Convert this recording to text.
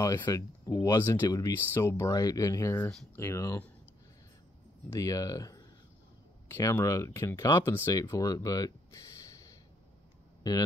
If it wasn't, it would be so bright in here, you know. The camera can compensate for it, but. And